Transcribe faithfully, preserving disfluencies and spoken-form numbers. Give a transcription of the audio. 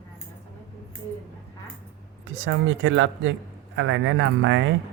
นานแล้วจะไม่เป็นคลื่นนะคะ พี่ช่างมีเคล็ดลับอะไรแนะนำไหม